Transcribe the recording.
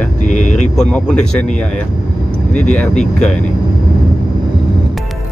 Di Ribbon maupun Desenia ya. Ini di R3 ini.